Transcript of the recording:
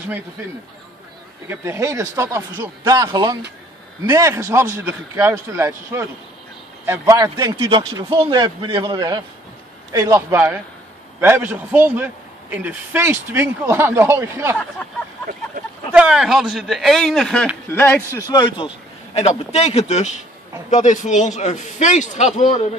Meer te vinden. Ik heb de hele stad afgezocht, dagenlang. Nergens hadden ze de gekruiste Leidse sleutels. En waar denkt u dat ik ze gevonden heb, meneer Van der Werf? Edelachtbare. We hebben ze gevonden in de feestwinkel aan de Hooigracht. Daar hadden ze de enige Leidse sleutels. En dat betekent dus dat dit voor ons een feest gaat worden.